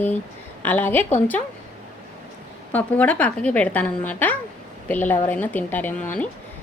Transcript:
అలాగే కొంచెం పప్పు కూడా పక్కకి పెడతానమాట, పిల్లలు ఎవరైనా తింటారేమో అని.